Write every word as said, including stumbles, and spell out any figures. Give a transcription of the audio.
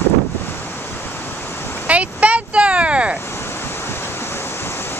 Hey, Spencer!